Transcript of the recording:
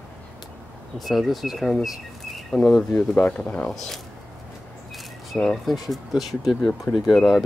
And so this is kind of another view of the back of the house. So I think this should give you a pretty good idea.